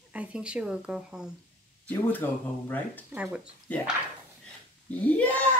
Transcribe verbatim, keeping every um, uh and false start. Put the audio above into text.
I think she will go home. You would go home, right? I would. Yeah. Yeah!